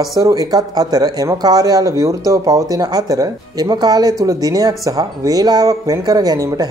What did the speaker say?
පස්වරු 1ත් අතර එම කාර්යාල විවෘතව පවතින අතර එම කාලය තුල දිනයක් සහ වේලාවක් වෙන් කර ගැනීමට.